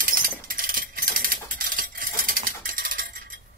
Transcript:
(no speech)